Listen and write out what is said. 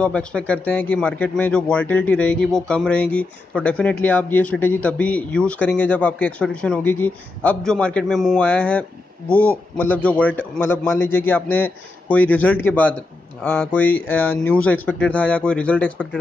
आप एक्सपेक्ट करते हैं कि मार्केट में जो वॉलेटिलिटी रहेगी वो कम रहेगी, तो डेफिनेटली आप ये स्ट्रेटेजी तभी यूज़ करेंगे जब आपकी एक्सपेक्टेशन होगी कि अब जो मार्केट में मूव आया है वो मतलब जो मतलब मान लीजिए कि आपने कोई रिजल्ट के बाद कोई न्यूज़ एक्सपेक्टेड था या कोई रिजल्ट एक्सपेक्टेड।